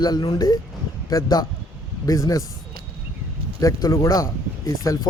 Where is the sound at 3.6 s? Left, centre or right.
Left.